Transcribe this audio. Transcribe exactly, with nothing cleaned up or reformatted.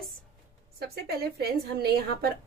सबसे पहले फ्रेंड्स हमने यहाँ पर